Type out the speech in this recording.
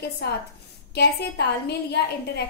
के साथ कैसे तालमेल या इंटरेक्शन।